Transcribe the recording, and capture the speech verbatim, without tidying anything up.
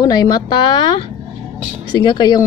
Nay mata. Siga kayong.